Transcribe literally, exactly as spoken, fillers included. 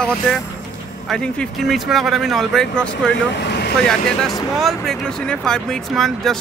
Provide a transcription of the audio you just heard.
আগতে I think fifteen মিনিটছমান আগত আমি নলবাৰী ক্ৰছ কৰিলোঁ। চ' ইয়াতে এটা স্মল ব্ৰেক লৈছোঁ, এনেই ফাইভ মিনিটছমান জাষ্ট।